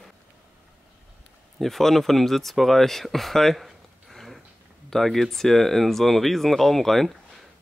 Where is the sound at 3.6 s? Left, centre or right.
Centre.